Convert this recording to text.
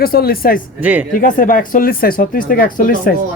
40 size, জি। ঠিক আছে, বা 41 সাইজ, 36 থেকে 41 সাইজ।